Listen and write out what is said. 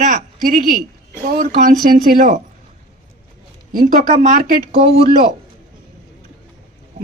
తిరిగి కోవూరు కాన్స్టిట్యున్సీలో ఇంకొక మార్కెట్ కోవూరులో.